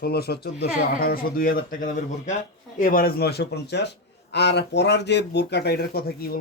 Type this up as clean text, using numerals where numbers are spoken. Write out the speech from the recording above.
1600, 1400, 1800, 2000 টাকা দামের বোরকা, এভারেজ 950। আর পরার যে বোরকাটা, এটার কথা কি বলবো?